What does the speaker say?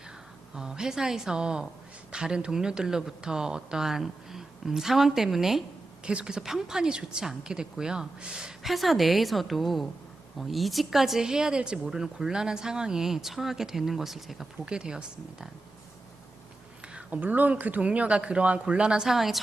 회사에서 다른 동료들로부터 어떠한 상황 때문에 계속해서 평판이 좋지 않게 됐고요. 회사 내에서도 이직까지 해야 될지 모르는 곤란한 상황에 처하게 되는 것을 제가 보게 되었습니다. 물론 그 동료가 그러한 곤란한 상황에